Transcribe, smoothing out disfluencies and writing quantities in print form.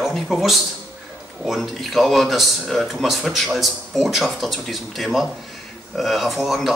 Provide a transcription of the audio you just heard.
Auch nicht bewusst. Und ich glaube, dass Thomas Fritsch als Botschafter zu diesem Thema hervorragende